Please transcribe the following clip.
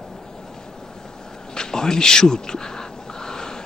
Ավելի շուտ։